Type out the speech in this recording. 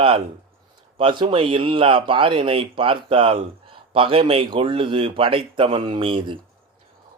பசுமை இல்லா பாரினை பார்த்தால் பகைமை கொள்ளுது படைத்தவன் மீது.